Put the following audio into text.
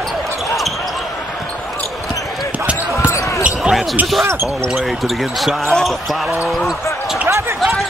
Francis all the way to the inside, the follow.